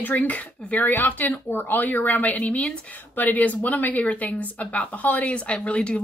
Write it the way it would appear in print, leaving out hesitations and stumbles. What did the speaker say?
Drink very often or all year round by any means, but it is one of my favorite things about the holidays. I really do.